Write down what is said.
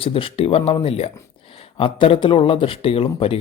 ദൃഷ്ടി വരണമെന്നില്ല. അത്തരത്തിലുള്ള ദൃഷ്ടികളും.